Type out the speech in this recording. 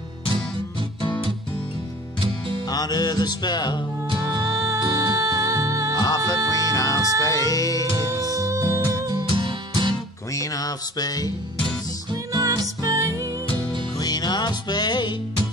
Under the spell of the Queen of Spades. Queen of Spades. Queen of Spades. Queen of Spades.